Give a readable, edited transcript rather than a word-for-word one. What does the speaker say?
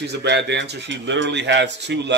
She's a bad dancer. She literally has two left.